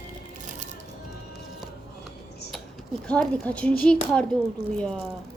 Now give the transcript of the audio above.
Icardi kaçıncı Icardi oldu ya?